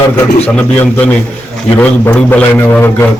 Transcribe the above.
కడుపు సన్నబియ్యంతో ఈరోజు బడుగు బలైన వర్గ.